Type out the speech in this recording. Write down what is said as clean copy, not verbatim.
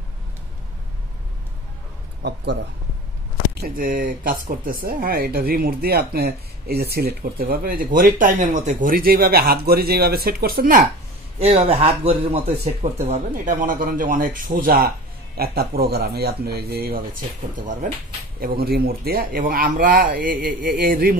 Of করা, এই যে কাজ করতেছে। হ্যাঁ, এটা রিমোট দিয়ে আপনি এই যে সিলেক্ট করতে পারবেন। এই যে ঘড়ির টাইমের মতো, ঘড়ি যেইভাবে হাত ঘড়ি যেইভাবে সেট করছেন না, এইভাবে হাত ঘড়ির মতো সেট করতে পারবেন। এটা মনে করেন যে অনেক সোজা একটা প্রোগ্রাম, এই আপনি এই যে এইভাবে সেট করতে পারবেন এবং রিমোট দিয়ে। এবং আমরা এই রিমোট।